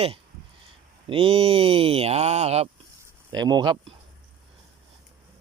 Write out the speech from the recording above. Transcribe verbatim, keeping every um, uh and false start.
นี่อ่าครับ แตงโมครับ